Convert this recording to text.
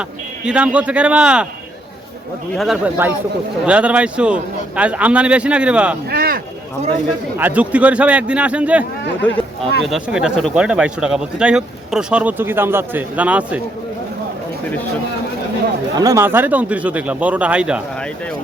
কি দাম করছে কে রে বা? 2000 2200 করছে। 2200। আজ আমদানি বেশি নাকি রে বা? আমদানি বেশি। আর যুক্তি করে সবাই একদিনে আসেন যে। প্রিয় দর্শক, এটা ছোট কোয়ালিটি 2200 টাকা বলছে। যাই হোক, সর্বোচ্চ কি দাম যাচ্ছে জানা আছে? 2900। আমরা মাঝারি তো 2900 দেখলাম, বড়টা হাইটা।